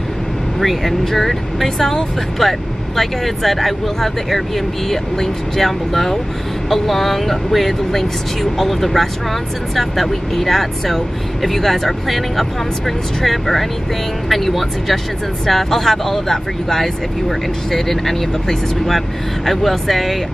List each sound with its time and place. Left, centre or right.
0.6 s speech: centre
1.8 s speech: centre